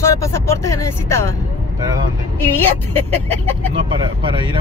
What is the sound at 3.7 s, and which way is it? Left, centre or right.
Speech, centre.